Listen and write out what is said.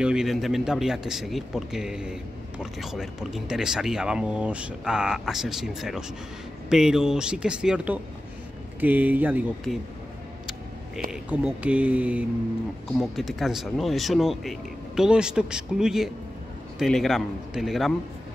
Evidentemente habría que seguir porque, joder, porque interesaría, vamos a ser sinceros. Pero sí que es cierto que, ya digo, que como que te cansas, ¿no? Eso no, todo esto excluye Telegram. Telegram.